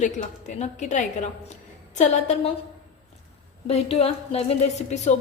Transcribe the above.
लागते, नक्की ट्राय करा. चला तर मग भेटूया नवीन रेसिपीसोबत.